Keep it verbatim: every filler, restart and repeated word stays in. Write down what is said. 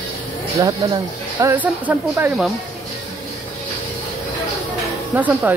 Lahat na lang. Ah, saan, saan po tayo, ma'am? Nasaan tayo?